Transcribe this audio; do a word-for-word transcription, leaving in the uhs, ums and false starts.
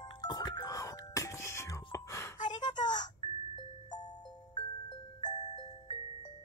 これは オーケー にしよう。ありがとう。